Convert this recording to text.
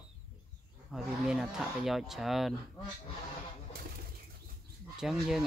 ហើយវាមានអត្ថប្រយោជន៍ច្រើនអញ្ចឹងយើង។